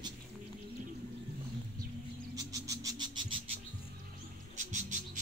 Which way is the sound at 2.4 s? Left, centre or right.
Centre.